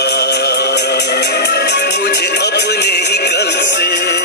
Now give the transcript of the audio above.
मुझे अपने ही कल से।